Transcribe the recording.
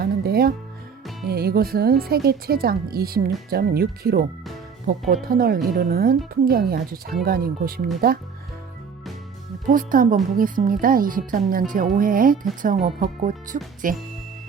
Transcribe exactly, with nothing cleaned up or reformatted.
하는데요. 예, 이곳은 세계 최장 이십육 점 육 킬로미터 벚꽃 터널 이루는 풍경이 아주 장관인 곳입니다. 포스터 한번 보겠습니다. 이십삼 년 제오 회 대청호 벚꽃 축제.